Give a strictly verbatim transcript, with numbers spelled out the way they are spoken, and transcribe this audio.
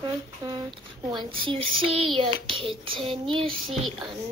Once you see a kitten, you see a.